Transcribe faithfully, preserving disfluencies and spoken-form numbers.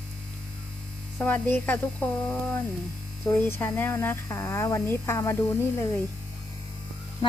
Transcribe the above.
สวัสดีค่ะทุกคนจุรีชาแนลนะคะ วันนี้พามาดูนี่เลย